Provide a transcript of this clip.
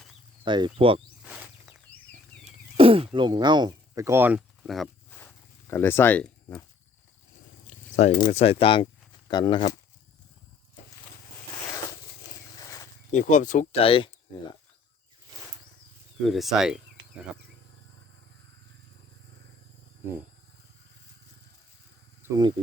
ใส่พวก ร่มเงาไปก่อนนะครับ ก็ได้ใส่นะ ใส่มันก็ใส่ต่างกันนะครับ มีความสุขใจนี่แหละ คือได้ใส่นะครับ นี่ ซุมนี้ก็